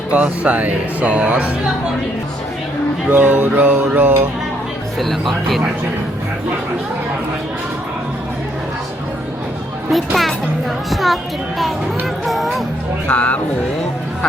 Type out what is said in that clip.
ก็ใส่ซอส roll roll roll เสร็จแล้วก็กิน นิตากับน้องชอบกินแป้งมากเลย ขาหมูผั